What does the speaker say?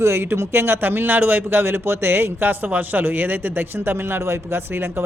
ఇటు ముఖ్యంగా తమిళనాడు వైపుగా వెళ్ళిపోతే ఇంకాస్త వర్షాలు ఏదైతే దక్షిణ తమిళనాడు వైపుగా శ్రీలంక.